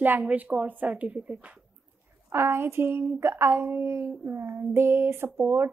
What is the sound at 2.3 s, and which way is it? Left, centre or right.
Speech, right.